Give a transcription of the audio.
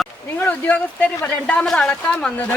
നിങ്ങൾ ഉദ്യോഗസ്ഥർ രണ്ടാമത് അളക്കാൻ വന്നത്.